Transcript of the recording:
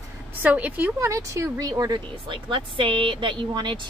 So if you wanted to reorder these, like let's say that you wanted